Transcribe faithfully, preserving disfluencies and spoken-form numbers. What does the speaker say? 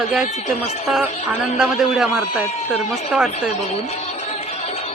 सगळ्याच इथे मस्त आनंदामध्ये उड्या मारतायत, तर मस्त वाटतंय बघून.